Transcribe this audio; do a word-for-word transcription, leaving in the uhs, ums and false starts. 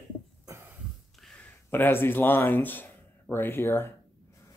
But it has these lines right here.